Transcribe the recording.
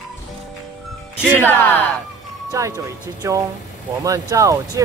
是的。在这一期中，我们找机